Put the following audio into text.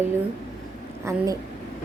అన్నీ.